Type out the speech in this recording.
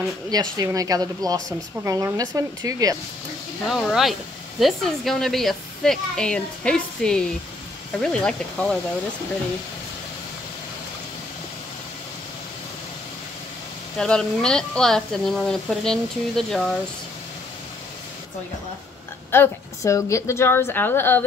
Yesterday when I gathered the blossoms. We're going to learn this one together. All right, this is going to be a thick and tasty. I really like the color though, it is pretty. Got about a minute left and then we're going to put it into the jars. That's all you got left. Okay, so get the jars out of the oven.